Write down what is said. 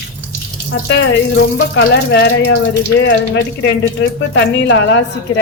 அத்தை, இது ரொம்ப கலர் வேறையா வருது. அதுங்காட்டிக்கு 2 ட்ரிப்பு தண்ணியில் அலாசிக்கிறேன்.